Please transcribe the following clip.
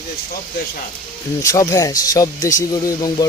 সব দেশাল। সব, হ্যাঁ, সব দেশি গরু এবং বড়।